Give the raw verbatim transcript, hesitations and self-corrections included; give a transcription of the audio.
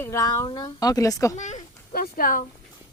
Round. Okay, let's go. Let's go.